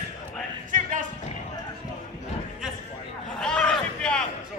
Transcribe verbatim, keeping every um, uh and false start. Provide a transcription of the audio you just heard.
Shoot, Yes.